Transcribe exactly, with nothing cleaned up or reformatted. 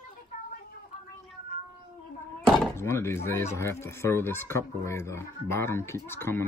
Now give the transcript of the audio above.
One of these days I'll have to throw this cup away. The bottom keeps coming.